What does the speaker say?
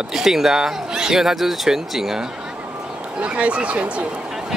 一定的啊，因为它就是全景啊。来拍一次全景。